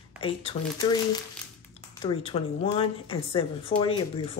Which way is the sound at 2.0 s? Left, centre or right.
Centre.